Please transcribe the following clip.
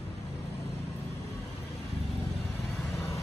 (no speech)